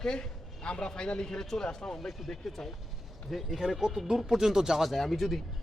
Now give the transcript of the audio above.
ওকে, আমরা ফাইনালি এখানে চলে আসলাম। আমরা একটু দেখতে চাই যে এখানে কত দূর পর্যন্ত যাওয়া যায়। আমি যদি